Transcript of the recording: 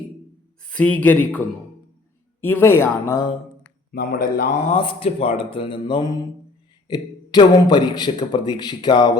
സ്വീകരിക്കുന്നു. ഇവയാണ് നമ്മുടെ ലാസ്റ്റ് പാഠത്തിൽ നിന്നും ഏറ്റവും പരീക്ഷയ്ക്ക് പ്രതീക്ഷിക്കാവുന്ന.